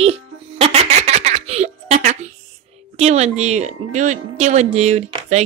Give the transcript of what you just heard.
Good one, dude. Good one, dude. Thank.